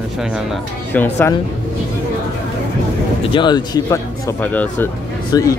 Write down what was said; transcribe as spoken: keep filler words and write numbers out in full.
想想啦，上山已经二十七分，所拍的是四一。